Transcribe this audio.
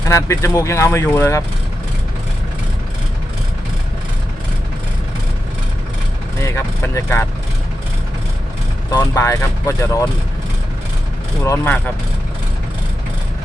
ขนาดปิดจมูกยังเอาไม่อยู่เลยครับ นี่ครับบรรยากาศ ตอนบ่ายครับก็จะร้อน ร้อนมากครับ